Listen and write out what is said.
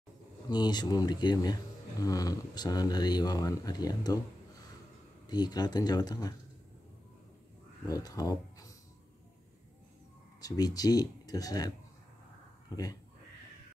Ini sebelum dikirim ya, pesanan dari Wawan Arianto di Klaten, Jawa Tengah. Baut hop sebiji itu set. Oke.